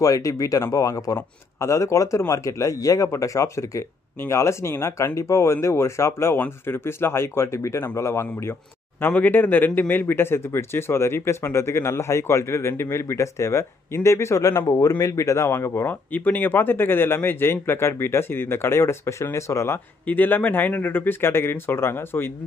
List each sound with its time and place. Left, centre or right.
0.0 s a man's voice: left
20.1 s speech: left